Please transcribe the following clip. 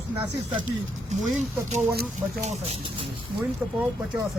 नाशिकसाठी, मोहीम तपोवन बचावासाठी, मोहीम तपोवन बचावासाठी.